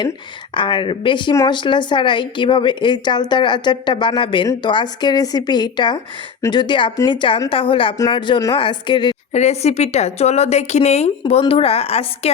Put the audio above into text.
আর বেশি মশলা ছাড়াই কিভাবে এই চালতার আচারটা বানাবেন, তো আজকের রেসিপিটা যদি আপনি চান তাহলে আপনার জন্য আজকের রেসিপিটা চলো দেখি নেই বন্ধুরা। আজকে।